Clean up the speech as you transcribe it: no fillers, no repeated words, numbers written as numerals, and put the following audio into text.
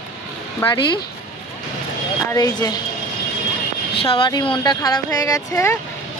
বাড়ি। আর এই যে সবারই মনটা খারাপ হয়ে গেছে।